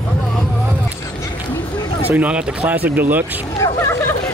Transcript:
So, you know, I got the classic deluxe.